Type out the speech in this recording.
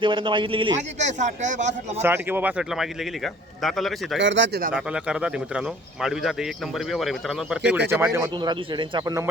पर्यंत मागितली गेली? मागितलंय 60, 62ला. 60 किंवा 62ला मागितली गेली का? दाताला कशी आहे? करदाते दादा. दाताला करदाते मित्रांनो, माडवी जाते. एक नंबर व्यवहार आहे मित्रांनो. प्रत्येक वेळीच्या माध्यमातून राजू शेड यांचा आपण नंबर.